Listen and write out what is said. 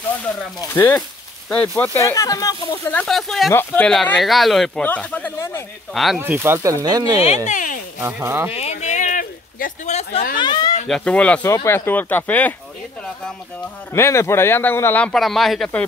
Ramón. ¿Sí? Este hipote. Venga, Ramón, como usted lámpara suya. No, te la regalo, hipota. No, falta el nene. Ah, si falta el nene. Nene. Ajá. Nene. Ya estuvo la sopa. Ya estuvo la sopa, ya estuvo el café. Ahorita la acabamos de bajar. Nene, por ahí andan una lámpara mágica estos.